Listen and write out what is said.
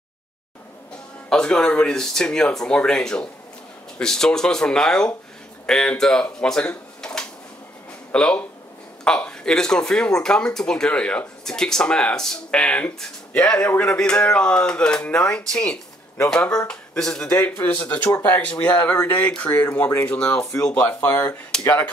How's it going, everybody? This is Tim Young from Morbid Angel. This is George Collins from Nile. And one second. Hello? Oh, it is confirmed we're coming to Bulgaria to kick some ass and... Yeah, we're going to be there on the 19th November. This is the date, this is the tour package we have every day. Kreator, Morbid Angel Now, Fueled by Fire. You gotta